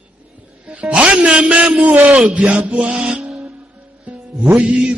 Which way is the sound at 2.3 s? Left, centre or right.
Right.